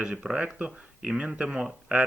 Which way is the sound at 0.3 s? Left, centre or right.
Centre.